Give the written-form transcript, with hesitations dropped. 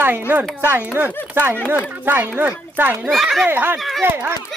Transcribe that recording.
Shahinur, Shahinur, Shahinur, Shahinur, Shahinur, Rehan, Rehan.